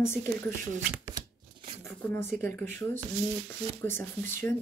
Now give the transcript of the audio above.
Commencez quelque chose. Vous commencez quelque chose, mais pour que ça fonctionne,